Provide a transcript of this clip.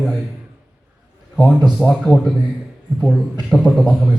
കോൺഗ്രസ് വാക്കൗട്ടിനെ ഇപ്പോൾ ഇഷ്ടപ്പെട്ട മാർഗമായി.